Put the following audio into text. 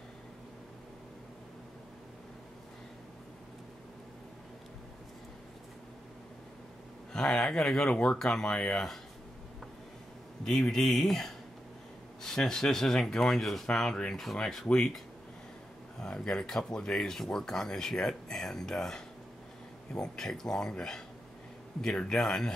Alright, I gotta go to work on my DVD. Since this isn't going to the foundry until next week, I've got a couple of days to work on this yet, and it won't take long to get her done.